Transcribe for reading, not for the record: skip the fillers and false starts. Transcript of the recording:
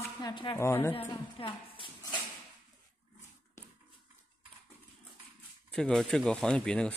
这样这样这样。这个好像比那个。